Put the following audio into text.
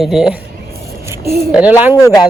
এটা হলো আঙ্গুর গাছ।